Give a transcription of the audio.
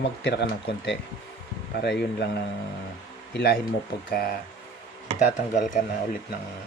Magtira ka ng konti para yun lang ang hilahin mo pagka itatanggal ka na ulit ng.